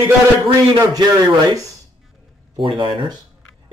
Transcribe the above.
We got a green of Jerry Rice, 49ers.